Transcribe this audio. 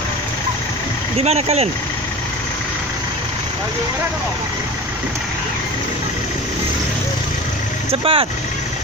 Di mana kalian? Cepat.